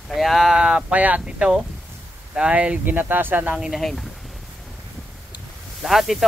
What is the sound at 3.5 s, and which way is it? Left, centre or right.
Speech, centre.